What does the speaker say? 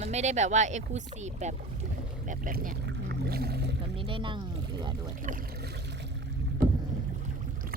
มันไม่ได้แบบว่า exclusive แบบเนี้ยแบบนี้ได้นั่งเรือด้วย